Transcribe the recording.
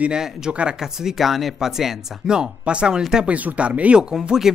Giocare a cazzo di cane, pazienza. No, passavano il tempo a insultarmi e io con voi che